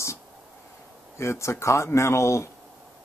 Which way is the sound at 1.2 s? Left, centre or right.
Left.